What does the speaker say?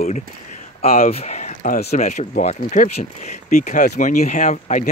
Of symmetric block encryption, because when you have